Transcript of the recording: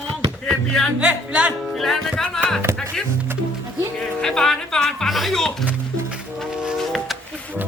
โอเคเปลี่ยน เอ๊ะพี่แลน พี่แลนไปกันมาชาคิด ให้ฟานให้ฟานฟานเอาให้อยู่